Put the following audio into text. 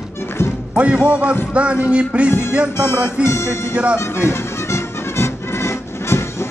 Боевого знамени президентом Российской Федерации.